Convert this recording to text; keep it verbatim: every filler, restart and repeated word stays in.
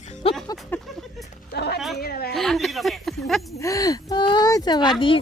สวัสดีนะแม่ สวัสดีนะแม่ โอ้ยสวัสดี